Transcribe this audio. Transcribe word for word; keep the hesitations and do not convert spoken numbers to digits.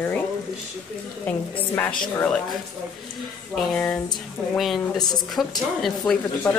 And smashed garlic. And when this is cooked and flavored the butter,